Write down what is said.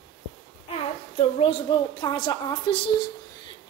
At the Roosevelt Plaza offices.